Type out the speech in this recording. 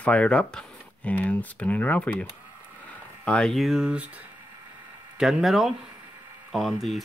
Fired up and spinning around for you. I used gunmetal on the